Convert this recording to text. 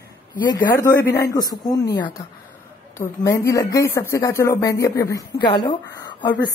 ये घर धोए बिना इनको सुकून नहीं आता। तो मेहंदी लग गई, सबसे कहा चलो मेहंदी अपनी अपनी निकालो और फिर।